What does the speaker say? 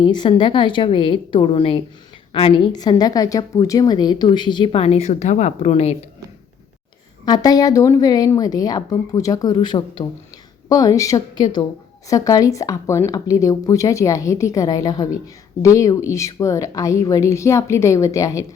संध्याकाळच्या वेळेत तोडू नये आणि संध्याकाळच्या पूजेमध्ये तुळशीची पानेसुद्धा वापरू नयेत. आता या दोन वेळेंमध्ये आपण पूजा करू शकतो, पण शक्यतो सकाळीच आपण आपली देवपूजा जी आहे ती करायला हवी. देव, ईश्वर, आई, वडील ही आपली दैवते आहेत.